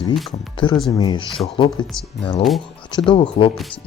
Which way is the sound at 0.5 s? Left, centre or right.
Centre.